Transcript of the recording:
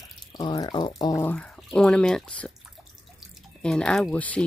or ornaments. And I will see